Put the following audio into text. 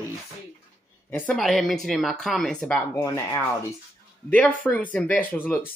And somebody had mentioned in my comments about going to Aldi's. Their fruits and vegetables look